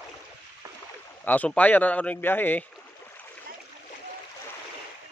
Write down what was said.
Ah, sumpayan na ako ng biyahe eh.